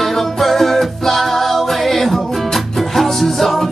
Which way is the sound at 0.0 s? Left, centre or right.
Centre.